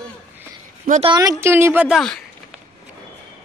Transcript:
बताओ ना, क्यों नहीं पता?